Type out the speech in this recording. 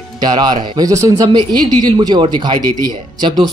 डरा रहे। वही दोस्तों इन सब में एक डिटेल मुझे और दिखाई देती है, जब दोस्तों।